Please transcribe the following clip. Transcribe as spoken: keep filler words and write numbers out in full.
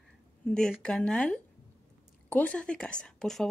Del canal Cosas de Casa. Por favor.